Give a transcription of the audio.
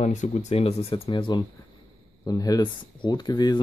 Nicht so gut sehen, das ist jetzt mehr so ein helles Rot gewesen.